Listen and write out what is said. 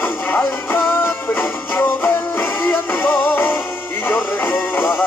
Al capricho del viento y yo recordaré.